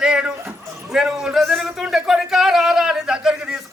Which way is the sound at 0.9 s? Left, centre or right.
Centre.